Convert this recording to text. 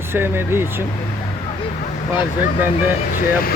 Sevmediği için maalesef ben de şey yapmıyorum.